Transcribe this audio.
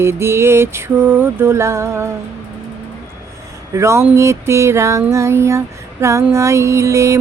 দিয়েছ দোলা। রঙেতে রাঙাইয়া রাঙাইলে।